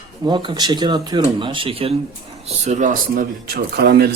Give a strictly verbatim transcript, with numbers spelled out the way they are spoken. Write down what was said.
Muhakkak şeker atıyorum ben. Şekerin sırrı aslında bir karamelize.